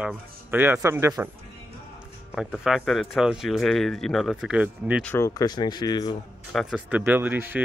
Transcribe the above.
But yeah, something different. Like the fact that it tells you, hey, you know, that's a good neutral cushioning shoe. That's a stability shoe.